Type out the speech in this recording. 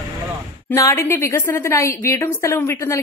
ഉള്ളതാണ്. നാടിന്റെ വികസനത്തിനായി വീടും സ്ഥലവും വിട്ടു.